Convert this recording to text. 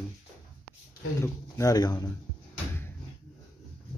Narigi xona.